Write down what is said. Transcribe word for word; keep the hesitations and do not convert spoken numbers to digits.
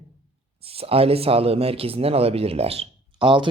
aile sağlığı merkezinden alabilirler. altı.